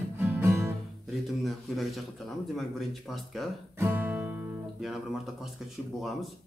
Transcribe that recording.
Ritmni quyidagicha qilib chalamiz. Demak, birinchi pastga, yana bir marta pastga tushib bo'g'amiz.